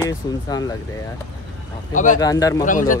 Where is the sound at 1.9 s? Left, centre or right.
Left.